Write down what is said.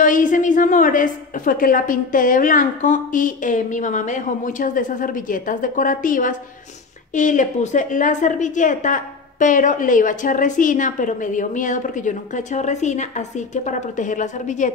Yo hice, mis amores, fue que la pinté de blanco y mi mamá me dejó muchas de esas servilletas decorativas y le puse la servilleta, pero le iba a echar resina, pero me dio miedo porque yo nunca he echado resina, así que para proteger la servilleta